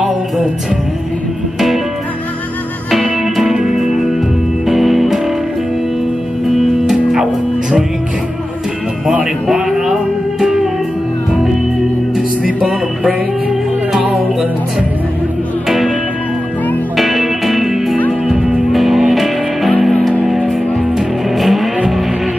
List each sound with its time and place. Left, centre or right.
2.9 s music: centre
6.5 s music: centre
9.5 s music: centre
16.9 s music: centre
21.4 s vehicle: centre